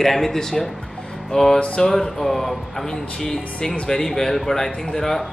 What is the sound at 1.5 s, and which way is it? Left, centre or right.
Speech, left.